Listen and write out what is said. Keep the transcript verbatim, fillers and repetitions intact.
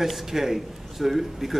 S K. So because.